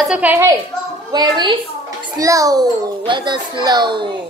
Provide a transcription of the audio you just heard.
That's okay. Hey, where is slow? Where the slow?